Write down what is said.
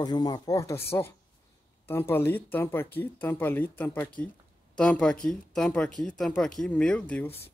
Uma porta só. Tampa ali, tampa aqui, tampa ali, tampa aqui, tampa aqui, tampa aqui, tampa aqui. Meu Deus.